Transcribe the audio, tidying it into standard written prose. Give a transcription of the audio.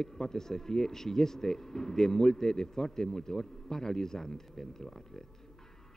Poate să fie și este de foarte multe ori paralizant pentru atlet.